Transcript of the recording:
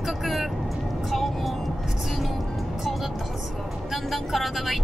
っかく顔も普通の顔だったはずが、だんだん体が。